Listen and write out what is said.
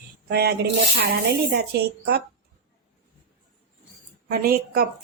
તો અહીં આગળ મેં ફાળા લઈ લીધા છે, 1 કપ અને 1 કપ.